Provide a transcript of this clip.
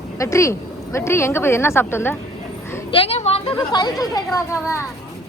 வெற்றி வெற்றி, எங்க போய் என்ன சாப்பிட்டு வந்த? எங்க வந்தது சைக்கிள் கேக்குறாங்க அவன்.